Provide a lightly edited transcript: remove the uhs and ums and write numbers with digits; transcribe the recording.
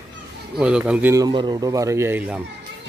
ওই দেখো, আমি 3 নম্বর রোডও বার অইয়া আইলাম।